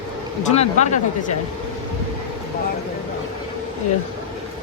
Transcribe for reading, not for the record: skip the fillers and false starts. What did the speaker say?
Junaid burger খাইতে চায়।